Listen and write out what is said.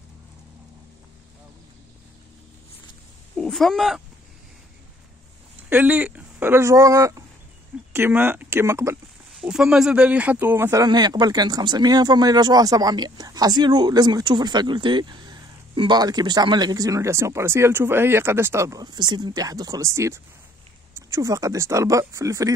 وفما اللي رجعوها كيما قبل، وفما زاد اللي حطوا مثلا هي قبل كانت 500، فما اللي رجعوها 700. حاسيلو لازمك تشوف ال faculté من بعد كي باش تعمل لك exonération partielle، تشوفها هي قداش طالبه في ال site نتاعها، تدخل ال site تشوفها قداش طالبه في ال frais.